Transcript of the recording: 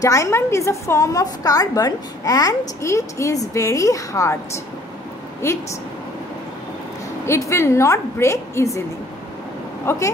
Diamond is a form of carbon and it is very hard. It will not break easily. Okay.